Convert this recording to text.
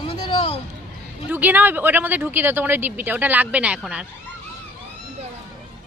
ঢুকিয়ে নাও, ওটার মধ্যে ঢুকিয়ে দাও তোমার ওই ডিব্বিটা, ওটা লাগবে না এখন আর।